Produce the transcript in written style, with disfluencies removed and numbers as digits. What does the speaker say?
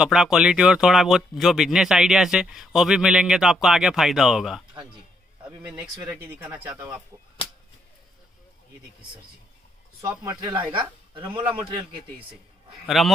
कपड़ा क्वालिटी और थोड़ा बहुत जो बिजनेस आइडिया है वो भी मिलेंगे तो आपको आगे फायदा होगा। हाँ जी, अभी मैं नेक्स्ट वेरायटी दिखाना चाहता हूँ आपको। ये देखिए सर जी, सॉफ्ट मटेरियल आएगा, रमोला मटेरियल कहते हैं इसे।